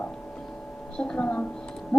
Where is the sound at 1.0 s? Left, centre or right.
Centre.